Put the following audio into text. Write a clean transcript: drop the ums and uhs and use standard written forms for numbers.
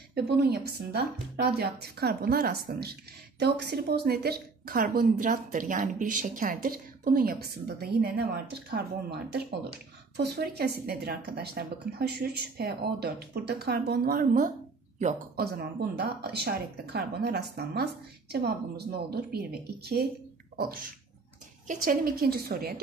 Ve bunun yapısında radyoaktif karbona rastlanır. Deoksiriboz nedir? Karbonhidrattır, yani bir şekerdir. Bunun yapısında da yine ne vardır? Karbon vardır, olur. Fosforik asit nedir arkadaşlar? Bakın H3PO4. Burada karbon var mı? Yok. O zaman bunda işaretli karbona rastlanmaz. Cevabımız ne olur? 1 ve 2 olur. Geçelim ikinci soruya.